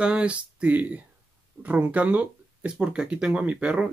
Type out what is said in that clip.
Está roncando es porque aquí tengo a mi perro.